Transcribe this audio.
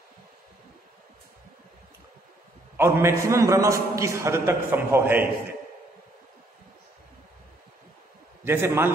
और maximum run off किस हद तक संभव है इससे। जैसे मान